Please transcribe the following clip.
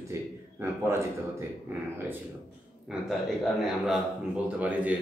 পরাজিত হতে হয়েছিল। তা এই কারণে আমরা বলতে পারি যে।